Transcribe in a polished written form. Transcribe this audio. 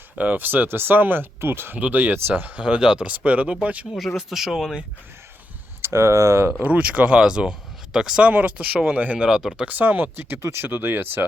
Все те саме. Тут додається радіатор спереду, бачимо, вже розташований. Ручка газу так само розташована, генератор так само, тільки тут ще додається.